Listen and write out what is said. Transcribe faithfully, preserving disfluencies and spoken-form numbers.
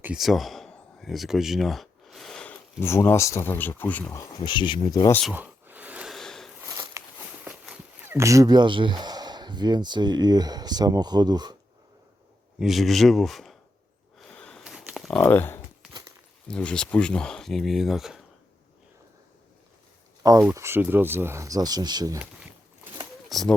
Póki co jest godzina dwunasta, także późno weszliśmy do lasu. Grzybiarzy więcej i samochodów niż grzybów, ale już jest późno, niemniej jednak aut przy drodze zatrzęsienie. Znowu.